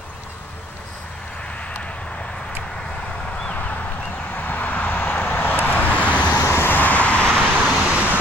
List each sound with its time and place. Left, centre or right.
3.5 s a sound: left
4.4 s vehicle: left
6.5 s vehicle: left
7.5 s vehicle: right